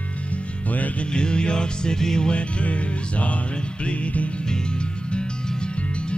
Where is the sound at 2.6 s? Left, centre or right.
Left.